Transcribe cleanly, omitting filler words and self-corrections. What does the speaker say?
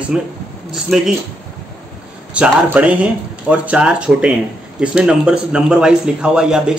इसमें जिसमें कि 4 बड़े हैं और 4 छोटे हैं। इसमें नंबर वाइज लिखा हुआ है, ये आप देख।